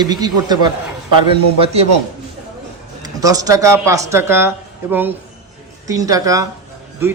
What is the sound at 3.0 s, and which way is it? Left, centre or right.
Speech, centre.